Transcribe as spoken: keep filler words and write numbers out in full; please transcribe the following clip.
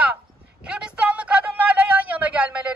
Kürdistanlı kadınlarla yan yana gelmeleri.